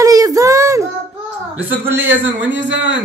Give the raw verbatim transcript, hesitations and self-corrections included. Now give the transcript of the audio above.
يزن. بابا. لسه تقول لي يزن، وين يزن؟